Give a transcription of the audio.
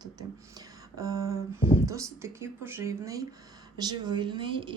Досить такий поживний, живильний.